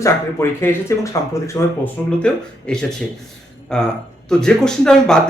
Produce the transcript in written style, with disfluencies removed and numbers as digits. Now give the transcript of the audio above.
চাকরির পরীক্ষায় এসেছে এবং সাম্প্রতিক সময়ের প্রশ্নগুলোতেও এসেছে। তো যে কোশ্চেনটা আমি বাদ